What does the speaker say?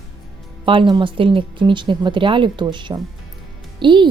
пально-мастильних хімічних матеріалів тощо. І